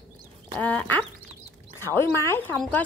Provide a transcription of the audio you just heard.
Ấp thoải mái, không có.